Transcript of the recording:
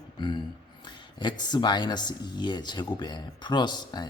X-2의 제곱에 플러스, 아니,